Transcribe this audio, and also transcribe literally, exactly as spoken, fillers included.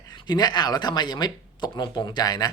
ทีนี้อ้าวแล้วทำไมยังไม่ตกลงปรงใจนะ